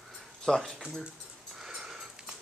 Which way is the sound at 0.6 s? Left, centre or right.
Centre.